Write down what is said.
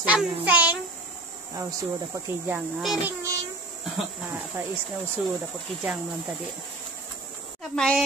Samseng. Usu dapat kijang. Piringing. Faiz dengan Usu dapat kijang malam tadi. Main.